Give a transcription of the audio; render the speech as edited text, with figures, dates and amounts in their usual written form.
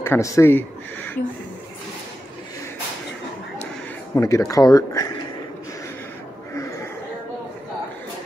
Kind of see. Want to get a cart.